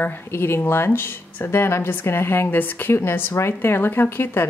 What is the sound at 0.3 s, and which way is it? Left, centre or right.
A woman's voice, left.